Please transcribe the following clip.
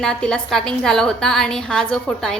ना तिला स्टार्टिंग झाला होता आणि हा जो फोटो आहे.